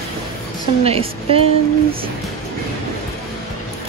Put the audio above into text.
Some nice bins.